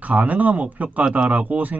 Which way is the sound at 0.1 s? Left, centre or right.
Right.